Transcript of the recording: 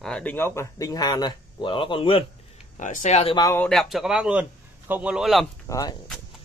Đấy, đinh ốc này, đinh hàn này của nó còn nguyên. Đấy, xe thì bao đẹp cho các bác luôn, không có lỗi lầm. Đấy.